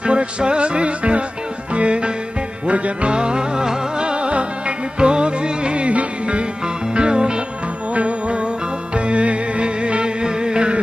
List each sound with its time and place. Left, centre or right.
0.0 s music: right